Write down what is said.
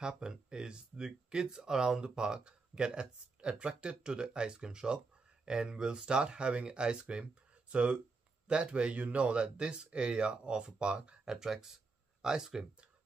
Happen is the kids around the park get attracted to the ice cream shop and will start having ice cream. So that way you know that this area of a park attracts ice cream.